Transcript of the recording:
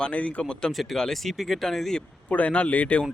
అనేది ఇంకా మొత్తం సెట్ కాలేదు. సిపిగెట్ అనేది ఎప్పుడైనా లేటే ఉంటుంది.